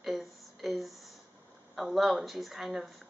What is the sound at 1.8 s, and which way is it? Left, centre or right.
Speech, centre.